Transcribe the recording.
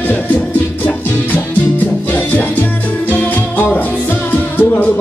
Ahora, póngalo.